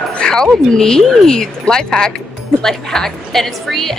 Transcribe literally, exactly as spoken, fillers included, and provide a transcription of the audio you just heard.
How neat. Life hack. Life hack. And it's free.